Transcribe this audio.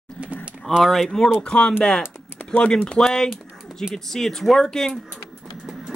All right, Mortal Kombat, plug and play. As you can see, it's working.